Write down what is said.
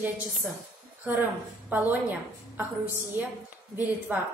Teşkilâtçısı, Qırım, Poloniya, Aqrusiye ve Litva.